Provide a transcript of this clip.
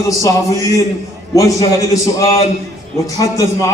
الصحفيين وجه لي سؤال وتحدث مع.